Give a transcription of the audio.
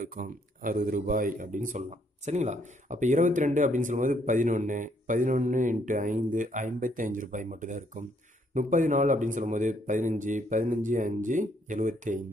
இருக்கும், 60 ரூபாய் அப்படின்னு சொல்லலாம். சரிங்களா? அப்போ 22 அப்படின்னு சொல்லும்போது 11, 11 இன்ட்டு 5 55 ரூபாய் மட்டும் தான் இருக்கும். 34 அப்படின்னு சொல்லும்போது 15, 15 5 75.